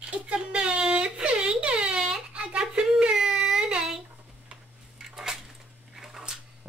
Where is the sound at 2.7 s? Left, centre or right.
Centre.